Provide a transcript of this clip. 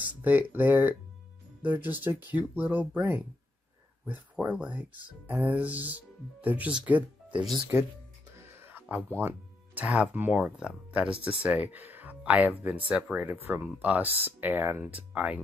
They're just a cute little brain with four legs, and they're just good. They're just good. I want to have more of them. That is to say, I have been separated from us, and I